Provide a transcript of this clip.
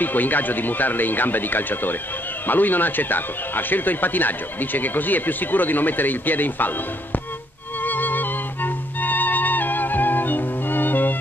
Ingaggio di mutarle in gambe di calciatore. Ma lui non ha accettato, ha scelto il patinaggio, dice che così è più sicuro di non mettere il piede in fallo.